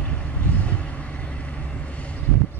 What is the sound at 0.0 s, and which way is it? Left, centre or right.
Vehicle, left.